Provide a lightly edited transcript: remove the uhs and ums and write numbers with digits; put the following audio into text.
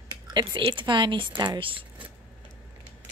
Let's eat funny stars.